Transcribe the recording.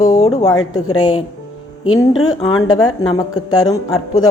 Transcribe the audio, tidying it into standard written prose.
வாழ்த்துகிறேன். இன்று ஆண்டவர் நமக்கு தரும் அற்புத